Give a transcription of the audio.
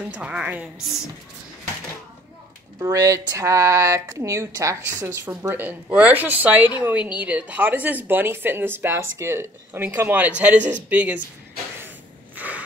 Times. Britax. New taxes for Britain. Where is society when we need it? How does this bunny fit in this basket? I mean, come on, its head is as big as...